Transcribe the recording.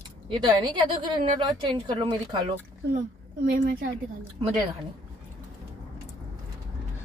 ये तो है नहीं क्या तो चेंज कर लो, मेरी खा लो। सुनो, मैं चाय दिखा लो। मुझे खानी।